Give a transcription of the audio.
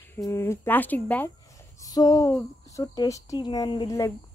plastic bag. So tasty, man, with like.